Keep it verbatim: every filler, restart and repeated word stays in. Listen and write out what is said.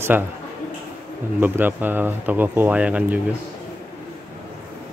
Dan beberapa tokoh pewayangan juga.